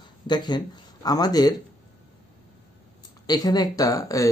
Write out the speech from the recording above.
দেখেন আমাদের এখানে একটা